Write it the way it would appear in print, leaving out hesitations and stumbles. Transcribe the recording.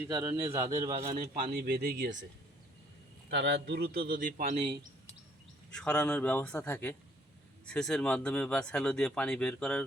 কারণে যাদের বাগানে পানি বেঁধে গিয়েছে তারা দ্রুত যদি পানি সরানোর ব্যবস্থা থাকে সেচের মাধ্যমে বা স্যালো দিয়ে পানি বের করার।